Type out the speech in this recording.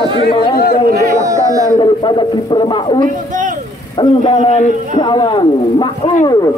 Masih melenceng di sebelah kanan daripada kiper Maud. Tendangan gawang Maud.